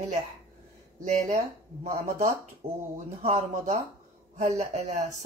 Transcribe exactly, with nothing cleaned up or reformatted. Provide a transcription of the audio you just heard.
ملح ليلة مضت ونهار مضى، وهلا.